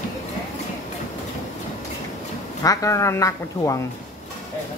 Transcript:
พักแล้วน้ำหนักมันถ่วง